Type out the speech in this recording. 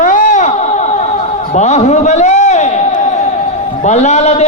Baahubali Ballala.